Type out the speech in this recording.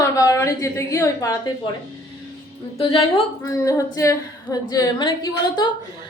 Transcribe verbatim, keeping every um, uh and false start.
আমার বাবার বাড়ি যেতে গিয়ে ওই পাড়াতেই পড়ে। তো যাই হোক, হচ্ছে যে মানে কি বলতো।